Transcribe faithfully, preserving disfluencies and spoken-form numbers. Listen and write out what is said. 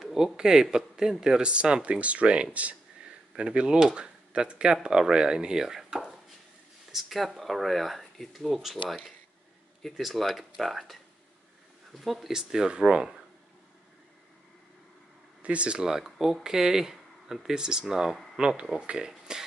Okay, but then there is something strange. When we look that cap area in here, this cap area, it looks like it is like bad. What is there wrong? This is like okay, and this is now not okay.